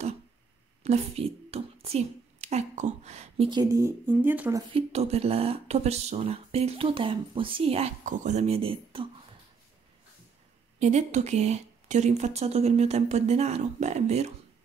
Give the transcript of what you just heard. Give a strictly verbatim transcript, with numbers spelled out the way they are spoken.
L'affitto, sì, ecco, mi chiedi indietro l'affitto per la tua persona, per il tuo tempo, sì, ecco cosa mi hai detto. Mi hai detto che ti ho rinfacciato che il mio tempo è denaro? Beh, è vero.